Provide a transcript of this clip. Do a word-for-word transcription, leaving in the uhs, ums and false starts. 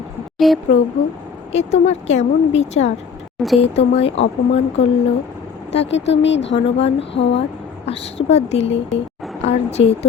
হে প্রভু, এ তোমার কেমন বিচার? যে তোমায় অপমান করল তাকে তুমি ধনবান হওয়ার আশীর্বাদ দিলে, আর যে।